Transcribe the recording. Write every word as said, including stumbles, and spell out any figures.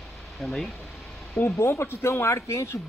Vendo aí? O bom pra tu ter um ar quente.